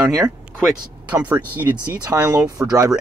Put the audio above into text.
Down here, quick comfort heated seats, high and low for driver